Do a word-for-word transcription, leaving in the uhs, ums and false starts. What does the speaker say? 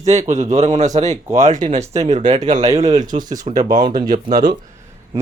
అయితే కొంచెం దూరంగా ఉన్నా సరే క్వాలిటీ నచ్చితే మీరు డైరెక్ట్గా లైవ్లో వెళ్ళి చూసి తీసుకుంటే బాగుంటుందని చెప్తున్నారు.